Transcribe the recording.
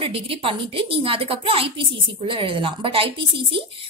Degree பண்ணிட்டு நீங்க அதுக்கப்புறம் ஐபிசிசிக்குள்ள எழுதலாம். But IPCC.